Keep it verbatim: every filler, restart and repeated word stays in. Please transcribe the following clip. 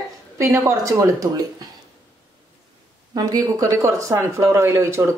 പിന്നെ കുറച്ച് വെളുത്തുള്ളി. നമുക്ക് ഈ കുക്കറിൽ കുറച്ച് സൺഫ്ലവർ ഓയിൽ ഒഴിച്ചു കൊടുക്കാം.